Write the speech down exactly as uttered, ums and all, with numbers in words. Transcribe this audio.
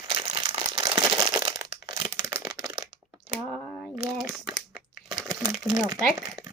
To jest taki gniotek.